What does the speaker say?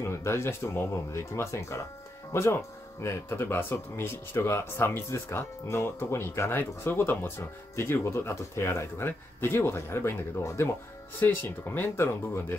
大事な人を守るのもできませんから。もちろん、ね、例えば人が3密ですかのとこに行かないとか、そういうことはもちろんできること、あと手洗いとかね、できることはやればいいんだけど、でも精神とかメンタルの部分で。